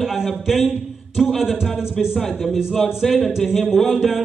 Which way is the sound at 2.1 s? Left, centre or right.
Centre.